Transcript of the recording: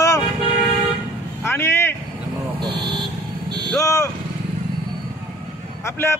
आणि जो आपल्या.